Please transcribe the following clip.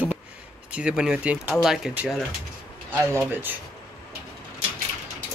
चीज़ें बनी होती हैं। I like it यार, I love it.